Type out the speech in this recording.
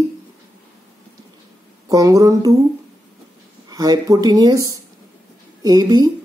congruent to hypotenuse AB.